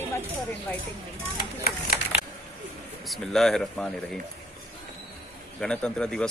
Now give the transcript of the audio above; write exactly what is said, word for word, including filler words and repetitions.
Much for inviting me. Thank you. Bismillah Rahman Rahim. ગણતંત્ર દિવસ.